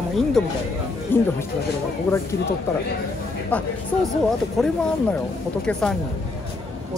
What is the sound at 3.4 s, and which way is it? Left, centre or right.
Speech, centre.